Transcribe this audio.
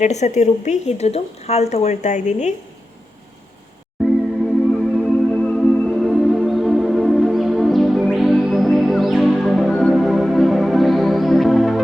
ಎರಡು ಸತಿ ರುಬ್ಬಿ ಇದ್ರದ್ದು ಹಾಲು ತಗೊಳ್ತಾ ಇದ್ದೀನಿ.